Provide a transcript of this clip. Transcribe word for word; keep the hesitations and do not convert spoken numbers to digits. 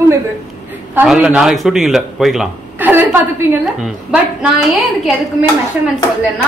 இது காலைல நாளைக்கு ஷூட்டிங் இல்ல, போய்க்கலாம். காலையில பாத்துப்பீங்கல்ல. பட் நான் ஏன் இதுக்கு எதுக்குமே மெஷர்மெண்ட் சொல்லலைன்னா.